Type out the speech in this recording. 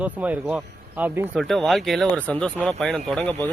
சந்தோஷமா இருக்கும் அப்படின்னு சொல்லிட்டு வாழ்க்கையில ஒரு சந்தோஷமான பயணம் தொடங்க போது.